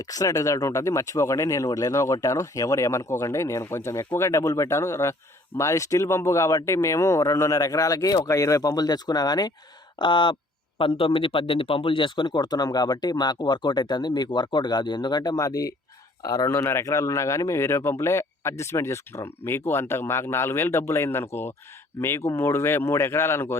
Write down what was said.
Excellent result ఉంటుంది, మర్చిపోకండి. నేను లెనోవో కొట్టాను, ఎవరు ఏమనుకోకండి. నేను కొంచెం ఎక్కువగా డబ్బులు పెట్టాను. మాది స్టీల్ పంపు కాబట్టి మేము 2.5 ఎకరాలకి ఒక 20 పంపులు తెచ్చుకున్నా కానీ 19, 18 పంపులు చేసుకొని కొడుతున్నాం కాబట్టి మాకు వర్కౌట్ అవుతుంది, మీకు వర్కౌట్ కాదు. ఎందుకంటే మాది 2.5 ఎకరాలు ఉన్నా కానీ మేము 20 పంపులే అడ్జస్ట్మెంట్ చేసుకుంటున్నాం. మీకు అంత మాకు 4000 డబ్బులు అయిందనుకో, మీకు 3 ఎకరాలు అనుకో.